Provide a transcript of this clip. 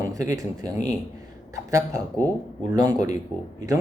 경색의 증상이 답답하고 울렁거리고 이런.